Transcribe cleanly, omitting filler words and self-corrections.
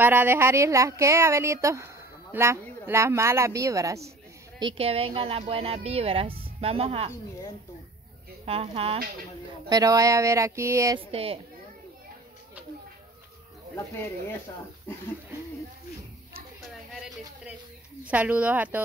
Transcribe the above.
Para dejar ir las que, Abelito, las malas vibras. Y que vengan las buenas vibras. Vamos a... Ajá. Pero vaya a ver aquí este... La pereza. Para dejar el estrés. Saludos a todos.